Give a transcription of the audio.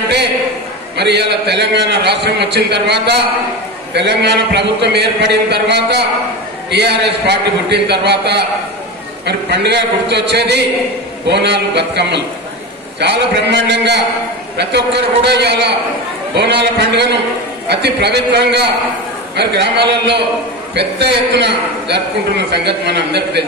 అంటే మరి ఇలా తెలంగాణ రాష్ట్రం వచ్చిన తర్వాత, తెలంగాణ ప్రభుత్వం ఏర్పడిన తర్వాత, టీఆర్ఎస్ పార్టీ పుట్టిన తర్వాత మరి పండుగ గుర్తొచ్చేది బోనాలు, బతుకమ్మలు. చాలా బ్రహ్మాండంగా ప్రతి ఒక్కరు కూడా ఇవాళ బోనాల పండుగను అతి పవిత్రంగా మరి గ్రామాలలో పెద్ద ఎత్తున జరుపుకుంటున్న సంగతి మన అందరికీ తెలుసు.